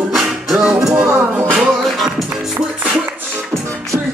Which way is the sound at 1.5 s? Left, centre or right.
Centre.